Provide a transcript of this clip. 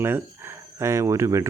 ഒരു ബെഡ്റൂം.